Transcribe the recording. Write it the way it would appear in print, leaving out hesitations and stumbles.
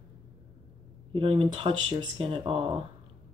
You don't even touch your skin at all.